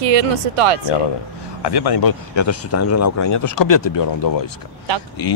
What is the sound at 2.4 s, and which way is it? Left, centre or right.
Speech, left.